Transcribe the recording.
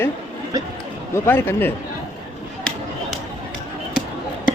இதோ பாரு கண்ணு.